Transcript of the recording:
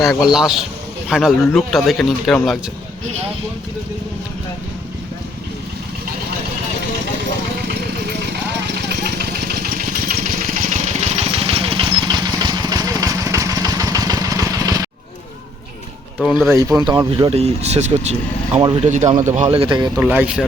একবার last final লুকটা দেখে নিন কিরম লাগছে। তো বন্ধুরা, এই পর্যন্ত আমার ভিডিওটি শেষ করছি। আমার ভিডিও যদি আপনাদের ভালো লেগে থাকে তো লাইক, শেয়ার।